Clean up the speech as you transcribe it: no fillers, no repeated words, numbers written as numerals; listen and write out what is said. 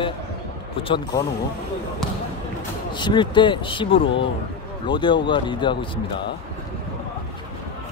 부천 건우 11대 10으로 로데오가 리드하고 있습니다.